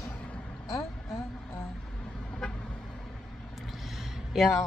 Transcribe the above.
Yeah.